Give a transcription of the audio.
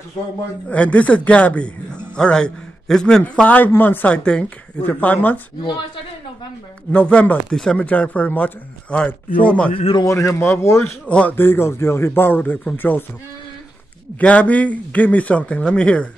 And this is Gabby. All right. It's been 5 months, I think. Is it 5 months? No, I started in November. November, December, January, February, March. All right, 4 months. You don't want to hear my voice? Oh, there you go, Gil. He borrowed it from Joseph. Gabby, give me something. Let me hear it.